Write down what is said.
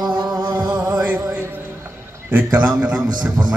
एक कलाम की मुझसे फरमाइश।